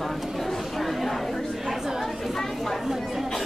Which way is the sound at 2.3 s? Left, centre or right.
Centre.